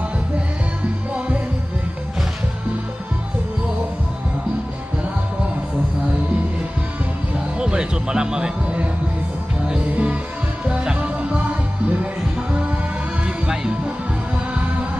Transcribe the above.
โอ้ บ่ได้ชุดหมอลำมาเว้ย สั่ง จิ้มไว้